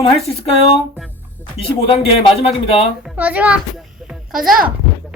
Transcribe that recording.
할 수 있을까요? 25단계 마지막입니다. 마지막 가자.